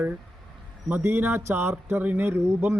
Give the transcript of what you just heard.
Medina ചാർട്ടറിന് രൂപം.